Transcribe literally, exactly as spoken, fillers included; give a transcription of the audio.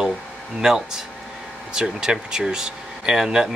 Melt at certain temperatures, and that